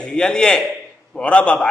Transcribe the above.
هي الياء، معربة.